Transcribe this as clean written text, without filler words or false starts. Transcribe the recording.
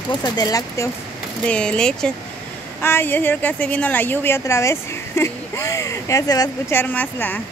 Cosas de lácteos, de leche. Ay, yo creo que se vino la lluvia otra vez. Sí. Ya se va a escuchar más la.